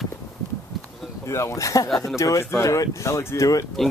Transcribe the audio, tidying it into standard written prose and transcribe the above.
Do that one. Do it, do it, do it.